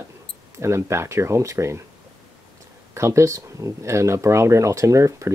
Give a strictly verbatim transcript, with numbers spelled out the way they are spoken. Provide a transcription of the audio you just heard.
And then back to your home screen. Compass and a barometer and altimeter, pretty